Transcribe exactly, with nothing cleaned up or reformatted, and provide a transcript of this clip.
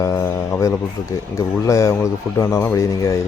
Available இருக்குது. இங்கே உள்ள உங்களுக்கு ஃபுட்டு வேணாலும் வெளியே நீங்கள் இது.